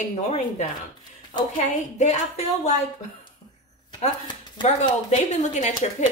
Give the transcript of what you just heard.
Ignoring them. Okay? I feel like, Virgo, they've been looking at your